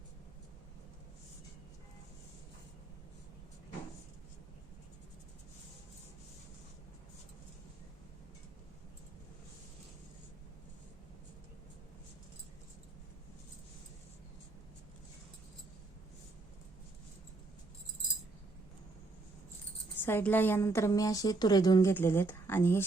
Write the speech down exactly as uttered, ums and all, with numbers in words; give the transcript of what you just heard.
साईडला यानंतर मी असे तुरे धुवून घेतलेले आहेत आणि हे.